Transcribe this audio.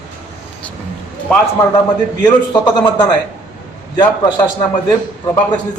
5 मार्डामध्ये BLO स्वतःचं मतदान आहे. ज्या प्रशासनामध्ये प्रभाग रचनेचं.